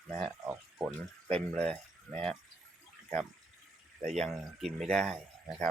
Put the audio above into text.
นะฮะออกผลเต็มเลยนะฮะ ครับ แต่ยังกินไม่ได้นะครับ